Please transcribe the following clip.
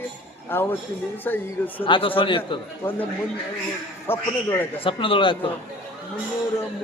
ಆವತ್ತಿನ ದಿವಸ ಈಗ ಆಕಾಶವಾಣಿ ಆಗ್ತದೆ. ಒಂದು ಸ್ವಪ್ನದೊಳಗೆ. ಸ್ವಪ್ನದೊಳಗೆ ಆಗ್ತದೆ. 300.